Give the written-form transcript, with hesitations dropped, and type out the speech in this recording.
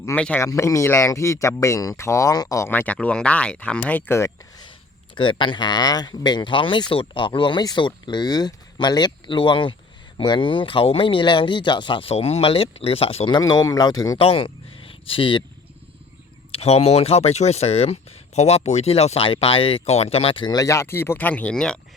ไม่ใช่ครับไม่มีแรงที่จะเบ่งท้องออกมาจากรวงได้ทำให้เกิดปัญหาเบ่งท้องไม่สุดออกรวงไม่สุด หรือเมล็ดรวงเหมือนเขาไม่มีแรงที่จะสะสมเมล็ด หรือสะสมน้ำนม เราถึงต้อง ฉีด ฮอร์โมนเข้าไปช่วยเสริม เพราะว่าปุ๋ยที่เราใส่ไปก่อนจะมาถึงระยะที่พวกท่านเห็นเนี่ย